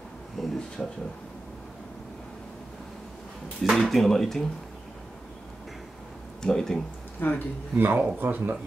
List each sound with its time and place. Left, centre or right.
0.4 s a sound: centre
0.8 s speech: centre
3.6 s speech: centre
6.4 s speech: centre
7.2 s speech: left
7.7 s speech: right